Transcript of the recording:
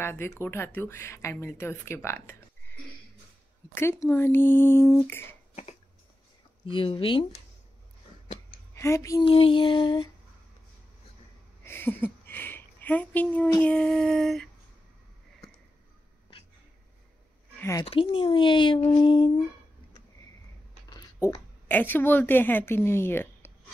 Advik को उठाती हूँ एंड मिलते हैं उसके बाद। Good morning Yuvin, happy new year, happy new year, happy new year Yuvin. ओ ऐसे बोलते हैं happy new year.